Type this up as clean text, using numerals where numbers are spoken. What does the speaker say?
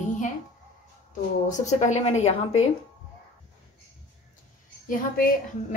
हैं। तो सबसे पहले मैंने यहाँ पे।